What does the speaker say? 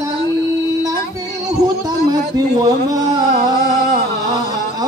في الحطمة وما.